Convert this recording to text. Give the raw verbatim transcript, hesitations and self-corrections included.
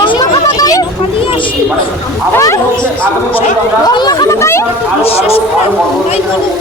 কেন পালিয়ে আসলি? বিশ্বাস করো, তোমরাই বলো।